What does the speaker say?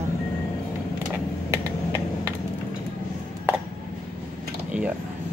Iya.